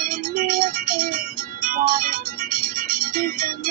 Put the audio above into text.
Water.